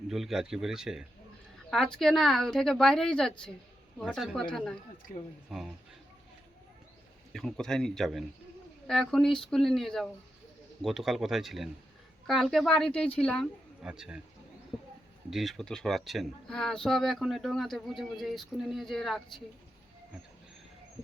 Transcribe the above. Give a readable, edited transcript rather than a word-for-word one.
জল কি আজকে বেড়েছে? আজকে না, থেকে বাইরেই যাচ্ছে, হঠাৎ কথা নাই। হ্যাঁ, এখন কোথায় নিয়ে যাবেন? এখন স্কুলে নিয়ে যাব। গতকাল কোথায় ছিলেন? কালকে বাড়িতেই ছিলাম। আচ্ছা, জিনিসপত্র সরাচ্ছেন? হ্যাঁ, সব এখন ওই ডোঙাতে বুঝে বুঝে স্কুলে নিয়ে যেয়ে রাখছি। আচ্ছা।